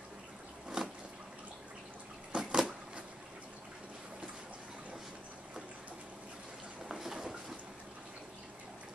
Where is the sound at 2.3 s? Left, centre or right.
Right.